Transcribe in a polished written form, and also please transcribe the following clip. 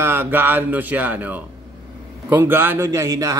Gaano siya, no? Kung gaano niya.